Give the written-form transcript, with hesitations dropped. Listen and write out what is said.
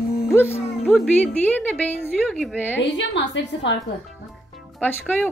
Bu bir diğerine benziyor gibi. Benziyor mu aslında, hepsi farklı. Bak. Başka yok.